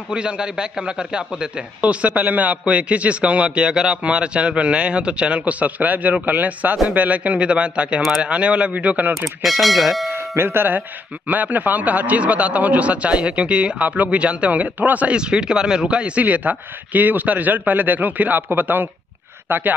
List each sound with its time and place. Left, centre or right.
0.1 s a man's voice: centre
9.1 s speech: centre
10.1 s speech: right
11.2 s a man's voice: right
15.1 s a man's voice: centre; by 19.6 s right